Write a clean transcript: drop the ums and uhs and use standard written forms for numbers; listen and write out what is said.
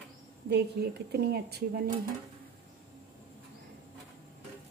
देखिए कितनी अच्छी बनी है।